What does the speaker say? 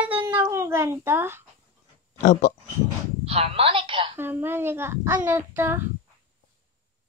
Meron akong ganito. Opo. Harmonica. Harmonica. Ano to?